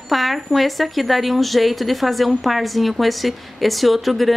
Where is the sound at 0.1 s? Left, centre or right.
Centre.